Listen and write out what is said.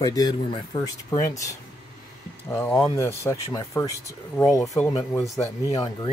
I did were my first print on this. Actually, my first roll of filament was that neon green.